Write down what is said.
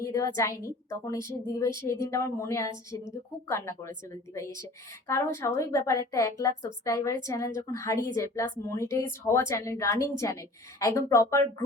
দেওয়া যায়নি। তখন এসে দিদিভাই, সেই দিনটা আমার মনে আছে, সেদিনকে খুব কান্না করেছিল দিদিভাই এসে। কারণ স্বাভাবিক ব্যাপার, একটা 1 লাখ সাবস্ক্রাইবারের চ্যানেল যখন হারিয়ে যায়, প্লাস মনিটাইজ হওয়া channel, running channel, একদম প্রপার।